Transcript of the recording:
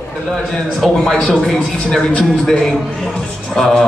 The Legends Open Mic Showcase each and every Tuesday.